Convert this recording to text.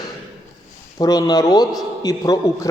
Про народ і про Україну.